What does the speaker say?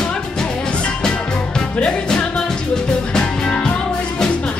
Hard to pass. But every time I do it though, I always lose my